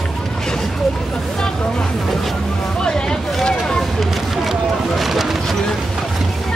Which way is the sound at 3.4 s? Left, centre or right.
Centre.